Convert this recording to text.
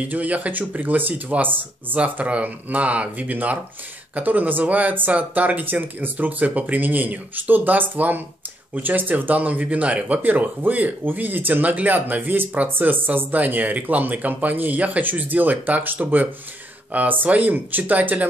Видео я хочу пригласить вас завтра на вебинар, который называется «Таргетинг. Инструкция по применению». Что даст вам участие в данном вебинаре? Во-первых, вы увидите наглядно весь процесс создания рекламной кампании. Я хочу сделать так, чтобы своим читателям